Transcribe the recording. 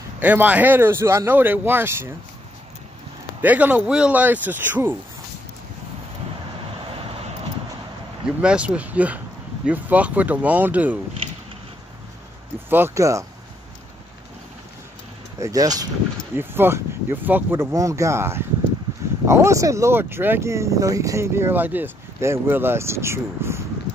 And my haters who I know they watching, they're gonna realize the truth. You mess with, you fuck with the wrong dude. You fuck up. I guess you fuck with the wrong guy. I want to say Lord Dragon, you know, he came there like this. Then realized the truth.